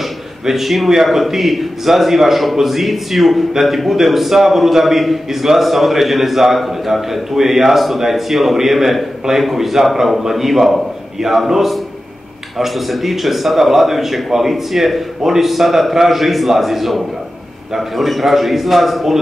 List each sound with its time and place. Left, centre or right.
0.5 s a man's voice: centre